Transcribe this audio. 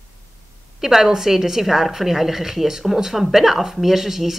Die Bybel sê dis die werk van die Heilige Gees om ons van binne af meer soos Jesus